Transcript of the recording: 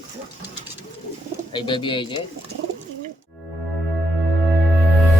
এই বেবি, এই যে।